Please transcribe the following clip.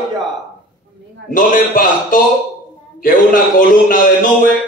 No les bastó que una columna de nube.